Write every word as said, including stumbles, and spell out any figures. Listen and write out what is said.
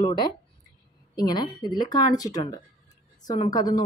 ഇങ്ങനെ ഇതിൽ കാണിച്ചിട്ടുണ്ട്. സോ നമുക്കത്.